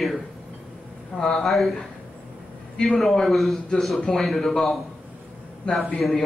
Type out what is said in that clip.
Here. Even though I was disappointed about not being the